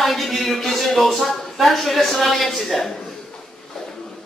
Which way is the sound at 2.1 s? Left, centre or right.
Centre.